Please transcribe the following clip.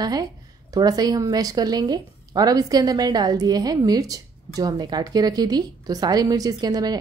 है, थोड़ा सा ही हम मैश कर लेंगे। और अब इसके अंदर मैंने डाल दिए हैं मिर्च जो हमने काट के रखी थी, तो सारी मिर्च इसके अंदर मैंने।